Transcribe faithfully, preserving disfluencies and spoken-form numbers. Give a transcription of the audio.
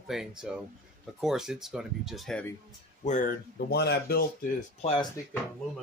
thing. So of course it's gonna be just heavy. Where the one I built is plastic and aluminum.